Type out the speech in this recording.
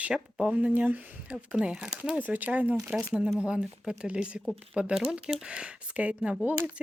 Ще поповнення в книгах. Ну і, звичайно, красно не могла не купити Лізі купу подарунків, скейт на вулиці.